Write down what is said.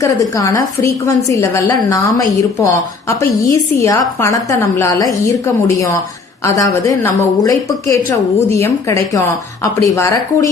இருக்கிறதுக்கான ஃப்ரீக்குவன்சி லெவல்ல நாம இருப்போம். அப்ப ஈஸியா பணத்தை நம்மளால ஈர்க்க முடியும். அதாவது நம்ம உழைப்புக்கேற்ற ஊதியம் கிடைக்கும். அப்படி வரக்கூடிய